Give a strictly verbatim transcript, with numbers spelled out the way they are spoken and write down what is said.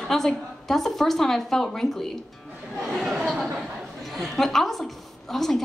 And I was like, that's the first time I felt wrinkly. But I was like, I was like,